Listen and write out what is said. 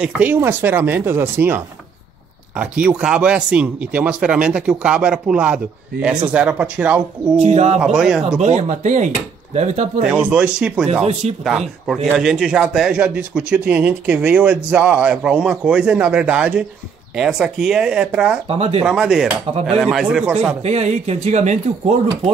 É que tem umas ferramentas assim, ó. Aqui o cabo é assim, e tem umas ferramentas que o cabo era pro lado. Isso. Essas eram para tirar a banha do porco. Mas tem aí. Deve estar por aí. Tem os dois tipos, então. Tem os dois tipos, tá. Tem. Porque a gente já até já discutiu, tinha gente que veio e diz, ah, é para uma coisa e na verdade essa aqui é para madeira. Pra madeira. Ela é mais reforçada. Tem aí, que antigamente o couro do porco.